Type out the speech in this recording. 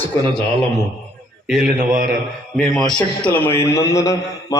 జాలము. ఏలిన వార, మేము అశక్తులమైనందున మా.